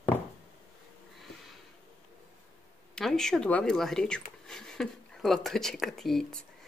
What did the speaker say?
А еще добавила гречку. Лоточек от яиц.